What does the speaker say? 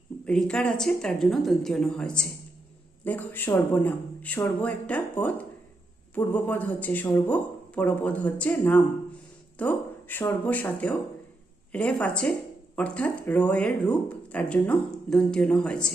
Recur আছে, তার জন্য দন্তীয় ন হয়েছে। দেখো সর্বনাম, সর্ব একটা পদ, পূর্বপদ হচ্ছে সর্ব, পরপদ হচ্ছে নাম। তো সর্ব সাথেও রেফ আছে, অর্থাৎ র এর রূপ, তার জন্য দন্তীয় ন হয়েছে।